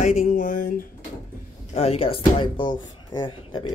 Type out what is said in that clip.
Sliding one. You gotta slide both. Yeah, that'd be.